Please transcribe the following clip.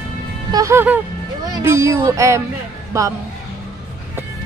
B-U-M. Bam.